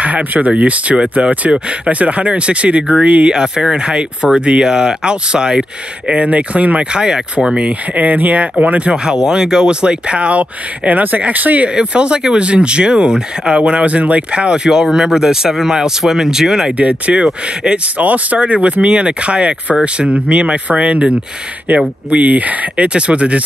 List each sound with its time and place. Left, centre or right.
0.0 s speech: right
3.3 s speech: centre; by 6.9 s right
6.9 s speech: right
7.9 s speech: right
8.9 s speech: centre; by 11.6 s right
11.7 s speech: right
16.7 s speech: right
22.9 s speech: right